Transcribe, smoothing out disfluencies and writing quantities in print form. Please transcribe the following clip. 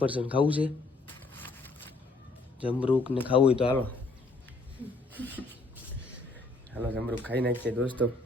Person ખાવું છે જમરૂક ને ખાવું હોય તો હાલો હાલો, જમરૂક ખાઈ નાખીએ દોસ્તો.